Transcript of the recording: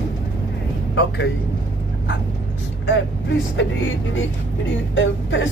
Okay. Please, the.